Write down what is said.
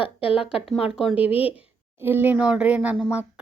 ಎಲ್ಲ ಕಟ್ ಮಾಡ್ಕೊಂಡಿವಿ. ಇಲ್ಲಿ ನೋಡ್ರಿ, ನನ್ನ ಮಕ್ಳು.